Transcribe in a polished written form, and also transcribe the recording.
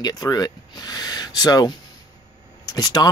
get through it. So it's Don.